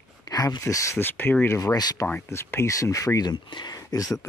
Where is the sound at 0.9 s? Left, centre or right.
Left.